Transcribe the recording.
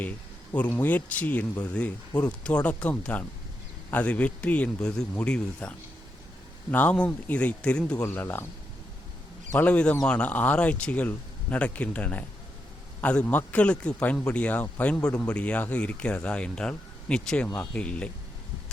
ஒரு முயற்சி என்பது ஒரு தொடக்கம்தான், அது வெற்றி என்பது முடிவுதான். நாமும் இதை தெரிந்து கொள்ளலாம். பலவிதமான ஆராய்ச்சிகள் நடக்கின்றன. அது மக்களுக்கு பயன்படும்படியாக இருக்கிறதா என்றால் நிச்சயமாக இல்லை.